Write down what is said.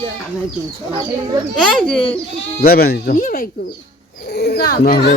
এই যে যাবেন। নিয়ে বাইকো। না।